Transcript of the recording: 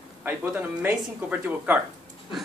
I bought an amazing convertible car.